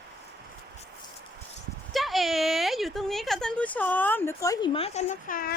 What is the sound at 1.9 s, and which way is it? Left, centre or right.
Speech, centre.